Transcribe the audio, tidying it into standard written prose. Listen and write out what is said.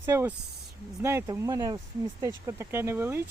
Це ось, знаєте, в мене ось містечко таке невеличке.